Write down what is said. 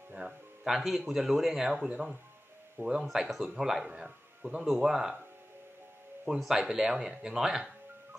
นะครับการที่คุณจะรู้ได้ไงว่าคุณต้องใส่กระสุนเท่าไหร่นะครับคุณต้องดูว่า คุณใส่ไปแล้วเนี่ยอย่างน้อยอ่ะ